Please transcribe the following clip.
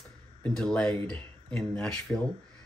Been delayed in Nashville.